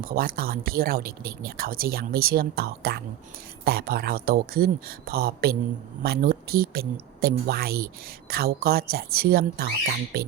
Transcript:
เพราะว่าตอนที่เราเด็กๆเนี่ยเขาจะยังไม่เชื่อมต่อกัน แต่พอเราโตขึ้นพอเป็นมนุษย์ที่เป็นเต็มวัย เขาก็จะเชื่อมต่อกันเป็น